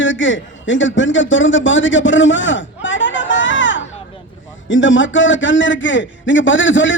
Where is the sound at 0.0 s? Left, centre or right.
Left.